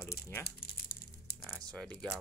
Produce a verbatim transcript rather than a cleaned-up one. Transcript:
Alurnya. Nah, sesuai di gambar.